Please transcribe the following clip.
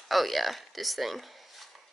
Oh yeah, this thing.